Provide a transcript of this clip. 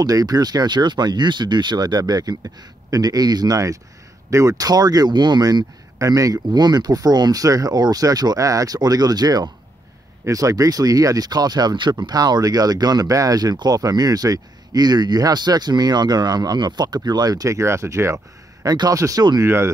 Day, Pierce County Sheriff's Department used to do shit like that back in the 80s and 90s. They would target women and make women perform oral sexual acts, or they go to jail. It's like basically he had these cops having tripping power. They got a gun, a badge, and qualified immunity and say, either you have sex with me, or I'm gonna fuck up your life and take your ass to jail. And cops are still do that.